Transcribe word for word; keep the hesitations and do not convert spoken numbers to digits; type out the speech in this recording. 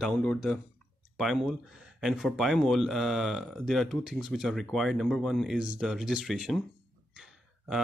Download the PyMOL. And for PyMOL, uh, there are two things which are required. Number one is the registration.